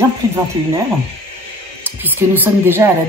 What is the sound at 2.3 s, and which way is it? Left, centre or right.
Speech, centre.